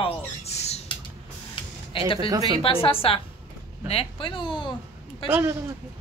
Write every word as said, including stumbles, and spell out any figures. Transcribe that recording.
Aí tá pedindo pra mim passar, né? Põe no... Pronto, eu tô aqui.